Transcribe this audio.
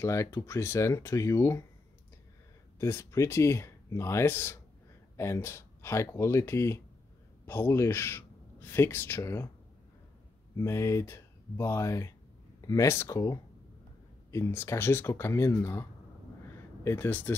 Like to present to you this pretty nice and high quality Polish fixture made by Mesko in Skarżysko-Kamienna. It is the